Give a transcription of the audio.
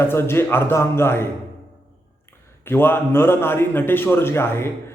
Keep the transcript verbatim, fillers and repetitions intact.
जे अर्धांग आहे किंवा नरनारी नटेश्वर जे आहे.